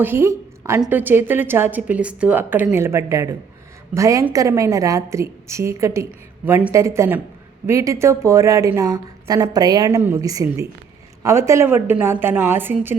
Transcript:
మోహీ అంటూ చేతులు చాచి పిలుస్తూ అక్కడ నిలబడ్డాడు. భయంకరమైన రాత్రి, చీకటి, ఒంటరితనం వీటితో పోరాడిన తన ప్రయాణం ముగిసింది. అవతల ఒడ్డున తను ఆశించిన.